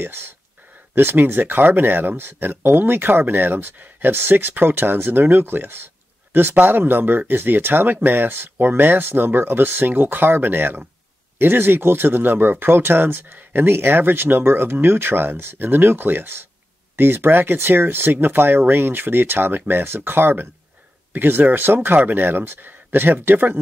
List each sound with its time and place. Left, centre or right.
0.0 s speech: right